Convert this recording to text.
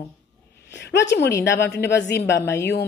Lwaki mulinda abantu ne bazimba amayumba?